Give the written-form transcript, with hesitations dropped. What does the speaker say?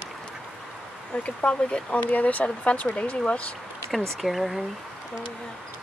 I could probably get on the other side of the fence where Daisy was. It's gonna scare her, honey. Oh, yeah.